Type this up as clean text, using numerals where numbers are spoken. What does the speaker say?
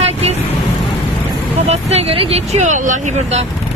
Herkes kafasına göre geçiyor vallahi burada.